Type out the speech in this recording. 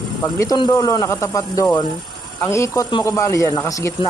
Pag ditong dulo nakatapat doon, ang ikot mo kabali yan, nakasgitna.